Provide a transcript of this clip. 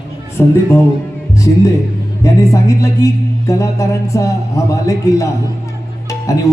संदीप भाऊ शिंदे यांनी सांगितलं की कलाकारांचा हा बालेकिल्ला आहे आणि.